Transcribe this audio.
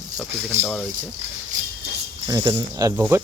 সব কিছু এখানে দেওয়া রয়েছে। এখানে অ্যাডভোকেট।